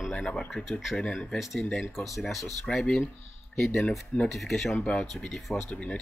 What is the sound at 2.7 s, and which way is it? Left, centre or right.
Speech, centre.